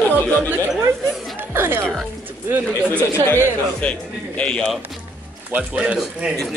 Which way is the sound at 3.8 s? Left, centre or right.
Left.